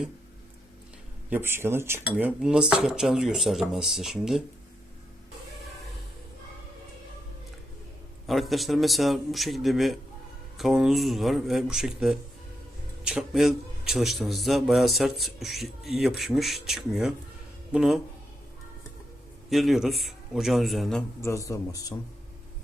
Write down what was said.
Yapışkanı çıkmıyor. Bunu nasıl çıkartacağınızı göstereceğim ben size şimdi. Arkadaşlar mesela bu şekilde bir kavanozumuz var ve bu şekilde çıkartmaya çalıştığınızda bayağı sert, iyi yapışmış, çıkmıyor. Bunu geliyoruz ocağın üzerine, biraz daha bassam.